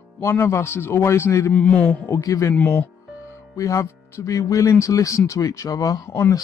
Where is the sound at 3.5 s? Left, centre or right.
Left.